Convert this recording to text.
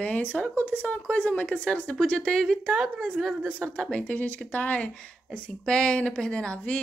A senhora aconteceu uma coisa, mãe, que a senhora podia ter evitado, mas graças a Deus a senhora tá bem. Tem gente que tá sem perna, perdendo a vida.